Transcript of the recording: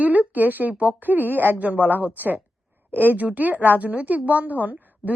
টিউলিপকে সেই পক্ষেরই একজন বলা হচ্ছে। এই জুটির রাজনৈতিক বন্ধন।